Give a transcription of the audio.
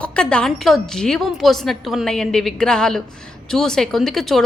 ఒక్కొక్క దాంట్లో జీవం పోసినట్టు ఉన్నాయండి విగ్రహాలు. చూసే కొందుకు చూడ.